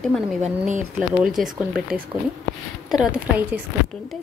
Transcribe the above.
మనం ఇవన్నీ ఇట్లా రోల్ చేసుకొని పెట్టేసుకొని తర్వాత ఫ్రై చేసుకుంటుంటే.